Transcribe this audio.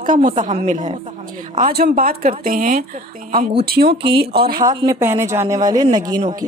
का मुतहम्मिल है। आज हम बात करते हैं अंगूठियों की और हाथ में पहने जाने वाले नगीनों की।